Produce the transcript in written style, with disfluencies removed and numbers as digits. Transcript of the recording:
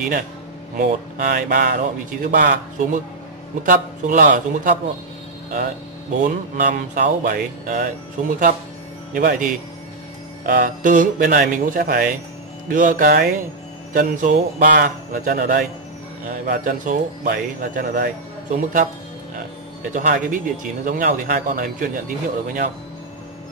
Này, 1 2 3 đúng không? Vị trí thứ ba xuống mức mức thấp, xuống L xuống mức thấp đúng không? Đấy, 4 5 6 7 đấy, xuống mức thấp. Như vậy thì tương ứng bên này mình cũng sẽ phải đưa cái chân số 3 là chân ở đây. Đấy, và chân số 7 là chân ở đây xuống mức thấp. Đấy, để cho hai cái bit địa chỉ nó giống nhau thì hai con này mình truyền nhận tín hiệu được với nhau.